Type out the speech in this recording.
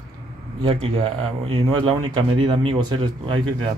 Y no es la única medida, amigos, hay